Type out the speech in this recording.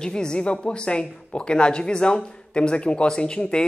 Divisível por 100, porque na divisão temos aqui um quociente inteiro.